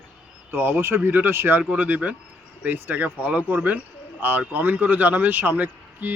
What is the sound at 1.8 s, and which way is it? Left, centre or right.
Speech, right.